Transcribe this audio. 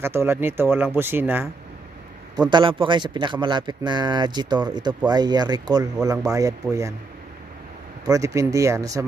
Katulad nito, walang busina. Punta lang po kayo sa pinakamalapit na Jetour. Ito po ay recall, walang bayad po yan. Pero depende yan sa